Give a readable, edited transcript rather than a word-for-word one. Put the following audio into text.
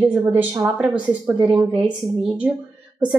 Eu vou deixar lá para vocês poderem ver esse vídeo. Você